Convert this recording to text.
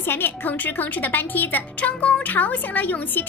前面吭哧吭哧的搬梯子，成功吵醒了勇气。